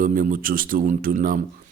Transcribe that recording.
మేము చూస్తూ ఉంటున్నాము.